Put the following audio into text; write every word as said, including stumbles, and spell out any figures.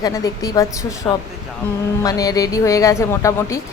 এখানে দেখতেই পাচ্ছ সব মানে রেডি হয়ে গেছে মোটামুটি।